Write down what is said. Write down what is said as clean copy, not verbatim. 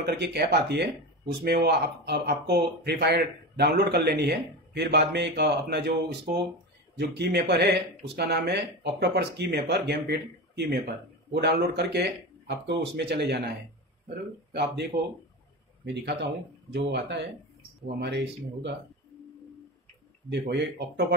करके एक ऐप आती है, उसमें वो आपको free fire download कर लेनी है। फिर बाद में एक अपना जो इसको जो की मैपर है उसका नाम है ऑक्टोपस की mapper, game pad की मैपर, वो डाउनलोड करके आपको उसमें चले जाना है, बराबर। तो आप देखो, मैं दिखाता हूँ जो आता है वो हमारे इसमें होगा। देखो ये ऑक्टोपस।